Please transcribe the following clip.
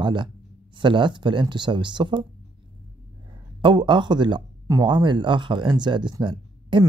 على 3 فال n تساوي 0، أو آخذ المعامل الآخر n زائد 2. إما.